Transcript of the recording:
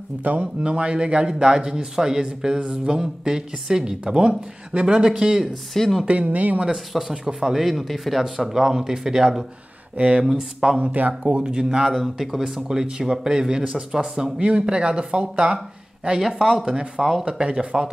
Então, não há ilegalidade nisso aí, as empresas vão ter que seguir, tá bom? Lembrando que se não tem nenhuma dessas situações que eu falei, não tem feriado estadual, não tem feriado municipal, não tem acordo de nada, não tem convenção coletiva prevendo essa situação, e o empregado faltar, aí é falta, né? Falta, perde a falta.